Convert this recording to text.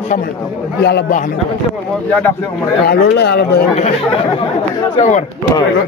Xam nga yàlla baax na. Waaw, loolu la yàlla dogal.